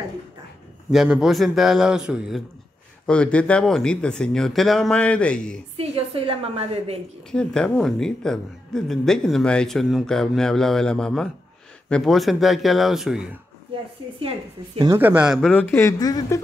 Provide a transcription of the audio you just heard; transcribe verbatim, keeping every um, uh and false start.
Ya me puedo sentar al lado suyo. Porque usted está bonita, señor. ¿Usted es la mamá de Deyi? Sí, yo soy la mamá de Deyi. Sí, está bonita. Deyi no me ha hecho nunca, me ha hablado de la mamá. ¿Me puedo sentar aquí al lado suyo? Ya, sí, siéntese, siéntese. Nunca me ha... Pero ¿qué? ¿Usted